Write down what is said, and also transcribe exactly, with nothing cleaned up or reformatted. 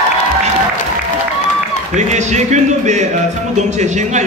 되게 시 균도배 참모 동시에 신가.